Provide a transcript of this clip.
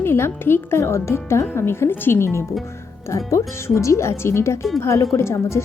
নিলাম, ঠিক তার অর্ধেকটা আমি এখানে চিনি নেব। তারপর সুজি আর চিনিটাকে ভালো করে চামচের